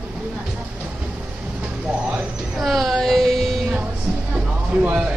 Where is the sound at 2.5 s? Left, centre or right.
Centre.